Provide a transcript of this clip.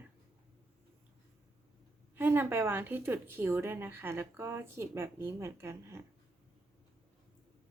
ให้นำไปวางที่จุดคิ้วด้วยนะคะ แล้วก็ขีดแบบนี้เหมือนกันค่ะ